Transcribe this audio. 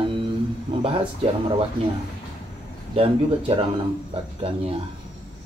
Membahas cara merawatnya dan juga cara menempatkannya.